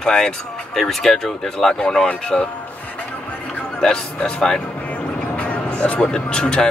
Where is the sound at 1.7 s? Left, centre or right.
Centre.